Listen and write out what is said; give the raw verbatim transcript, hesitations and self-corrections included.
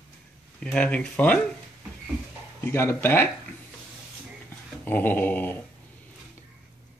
You having fun? You got a bat? Oh.